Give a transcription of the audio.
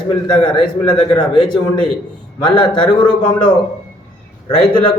Rice మిల్ల దగ్గర వేచి ఉండి మళ్ళా తరుగు రూపంలో రైతులకు.